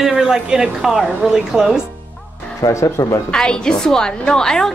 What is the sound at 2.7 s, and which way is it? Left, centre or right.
Speech, left.